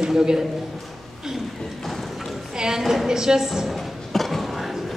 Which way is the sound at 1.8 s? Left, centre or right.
Centre.